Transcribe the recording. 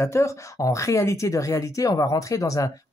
En réalité de réalité, on va rentrer dans un